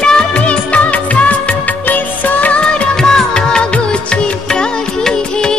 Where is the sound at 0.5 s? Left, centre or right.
Left.